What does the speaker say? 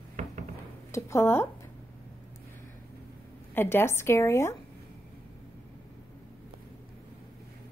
To pull up, a desk area.